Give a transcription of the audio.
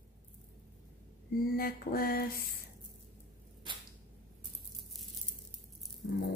Necklace.